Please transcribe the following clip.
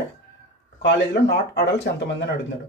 కాలేజీలో not adults ఎంతమంది అని అడుగుతున్నాడు.